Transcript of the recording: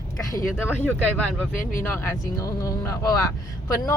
ไกลอยู่แต่ว่าอยู่ไกลบ้านประเภทพี่น้องอาจสิงงๆเนาะเพราะว่าเพิ่นน